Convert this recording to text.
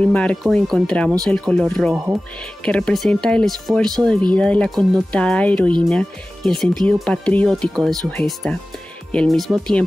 El marco encontramos el color rojo, que representa el esfuerzo de vida de la connotada heroína y el sentido patriótico de su gesta, y al mismo tiempo.